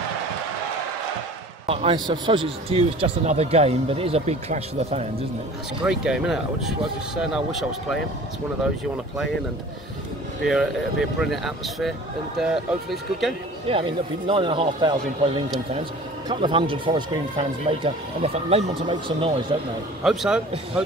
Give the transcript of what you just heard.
I suppose it's to you it's just another game, but it is a big clash for the fans, isn't it? It's a great game, isn't it? I was just saying I wish I was playing. It's one of those you want to play in, and it'll be a brilliant atmosphere, and hopefully it's a good game. Yeah, I mean, there'll be 9,500 probably Lincoln fans, a couple of hundred Forest Green fans later, and they want to make some noise, don't they? Hope so. Hope.